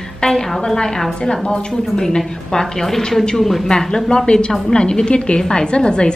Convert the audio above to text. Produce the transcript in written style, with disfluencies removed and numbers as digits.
Tay áo và lai áo sẽ là bo chun cho mình này, khóa kéo thì trơn tru mượt mà, lớp lót bên trong cũng là những cái thiết kế vải rất là dày.